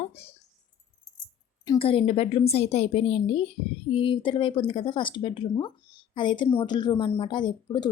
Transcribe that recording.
ఇంకా 2 బెడ్రూమ్స్ అయితే అయిపోయినాయండి. ఈ ఇవతల వైపు ఉంది కదా ఫస్ట్ బెడ్రూము, అదైతే మోటల్ రూమ్ అనమాట. అది ఎప్పుడు.